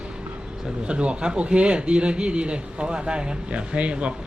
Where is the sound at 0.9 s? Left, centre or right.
Right.